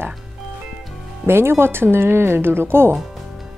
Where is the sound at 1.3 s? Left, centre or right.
Right.